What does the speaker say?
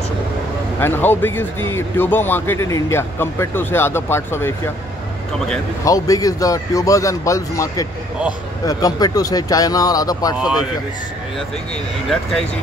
And how big is the tuber market in India compared to, say, other parts of Asia? Come again? How big is the tubers and bulbs market compared to, say, China or other parts of Asia? I think in that case,